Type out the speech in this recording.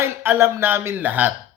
Alam namin lahat.